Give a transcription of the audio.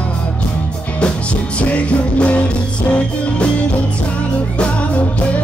So take a minute, take a little time to find a